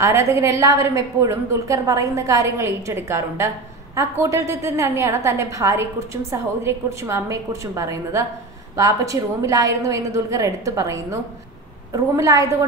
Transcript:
ആരാധകരെല്ലാവരും എപ്പോഴും ദുൽഖർ പറയുന്ന കാര്യങ്ങൾ ഏറ്റെടുക്കാറുണ്ട്. അക്കൂട്ടത്തിൽ തന്നെയാണ് തന്റെ ഭാര്യയെക്കുറിച്ചും സഹോദരിയെക്കുറിച്ചും അമ്മയെക്കുറിച്ചും പറയുന്നത്. വാപ്പച്ചി റൂമിലായിരുന്നു എന്ന് ദുൽഖർ എടുത്തു പറയുന്നു. റൂമിലായതുകൊണ്ട്.